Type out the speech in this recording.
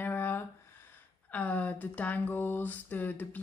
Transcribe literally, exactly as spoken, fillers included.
Uh, the dangles, the, the